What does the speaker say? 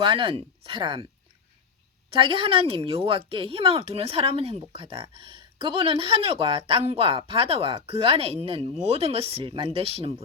구하는 사람, 자기 하나님 여호와께 희망을 두는 사람은 행복하다. 그분은 하늘과 땅과 바다와 그 안에 있는 모든 것을 만드시는 분.